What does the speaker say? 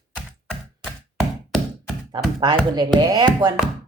ตำปลาให้เพิ่นแหลกๆ ก่อน